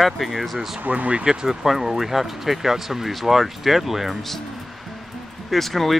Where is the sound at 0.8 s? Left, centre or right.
Right.